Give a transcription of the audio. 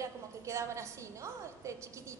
Era como que quedaban así, ¿no? Chiquititos.